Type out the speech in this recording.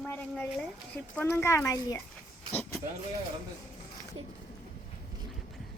മരങ്ങളില് പക്ഷെ ഇപ്പൊ ഒന്നും കാണാനില്ല.